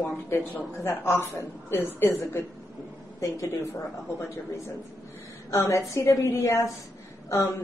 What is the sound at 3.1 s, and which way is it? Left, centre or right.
A woman's voice, left.